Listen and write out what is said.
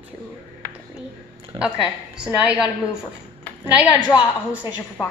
2, 3. Okay, so now you gotta move for. Now you gotta draw a hallucination for.